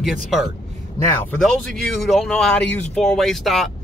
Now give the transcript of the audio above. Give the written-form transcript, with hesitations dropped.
Gets hurt. Now, for those of you who don't know how to use a four-way stop,